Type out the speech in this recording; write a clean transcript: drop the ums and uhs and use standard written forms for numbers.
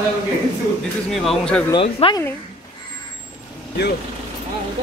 This is me, Babu Moshai vlog. Yo.